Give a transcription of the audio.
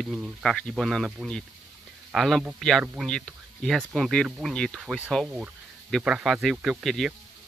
Menino, caixa de banana bonito. Alambupiaram bonito e responderam bonito. Foi só o ouro. Deu pra fazer o que eu queria.